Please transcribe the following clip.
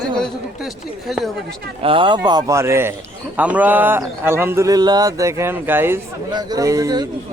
খুব টেস্টি, খাইলে হবে টেস্টি। বাবারে, আমরা আলহামদুলিল্লাহ দেখেন গাইস এই।